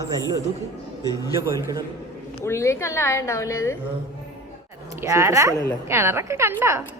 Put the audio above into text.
വെള്ളം ഇതൊക്കെ വലിയ കുഴൽക്കിണർ. ഉള്ളിലേക്ക് നല്ല ആയുണ്ടാവൂലേ അത്? യാരാ? സ്ഥലല്ലേ? കിണറൊക്കെ കണ്ടോ?